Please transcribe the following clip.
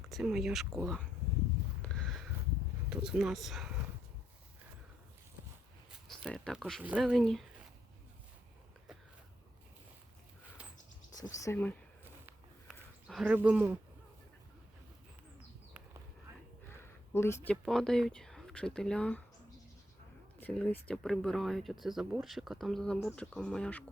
Це моя школа. Тут у нас все також в зелені. Це все ми гребемо. Листя падають, вчителя ці листя прибирають. Оце заборчик, а там за заборчиком моя школа.